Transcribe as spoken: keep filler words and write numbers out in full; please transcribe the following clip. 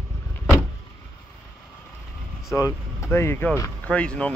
So there you go, crazing on.